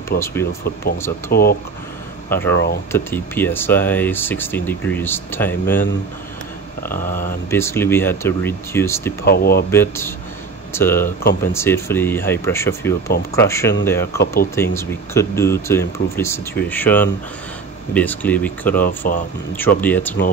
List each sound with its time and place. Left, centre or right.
0.2 s speech: centre
1.3 s speech: left
2.2 s speech: centre
2.5 s speech: left
2.9 s speech: centre
6.9 s a sound: left
7.5 s speech: centre
9.2 s speech: left
9.7 s speech: centre
14.2 s a sound: left
14.5 s speech: centre
18.9 s a sound: left
19.8 s speech: centre